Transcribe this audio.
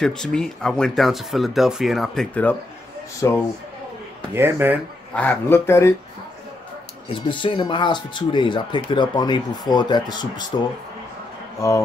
Shipped to me. I went down to Philadelphia and I picked it up. So, yeah, man, I haven't looked at it. It's been sitting in my house for 2 days. I picked it up on April 4th at the Superstore.